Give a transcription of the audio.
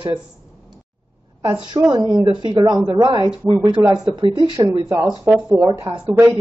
As shown in the figure on the right, we visualize the prediction results for 4 test videos.